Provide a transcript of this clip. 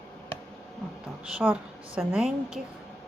Отак, шар синеньких.